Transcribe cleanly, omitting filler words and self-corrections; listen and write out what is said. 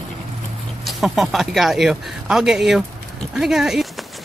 Oh, I got you. I'll get you. I got you.